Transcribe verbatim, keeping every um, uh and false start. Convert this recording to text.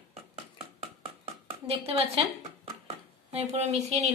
দেখতে পাচ্ছেন আমি পুরো মিশিয়ে নিলাম।